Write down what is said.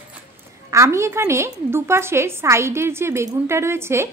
আমি এখানে দুপাশের সাইডের যে বেগুনটা রয়েছে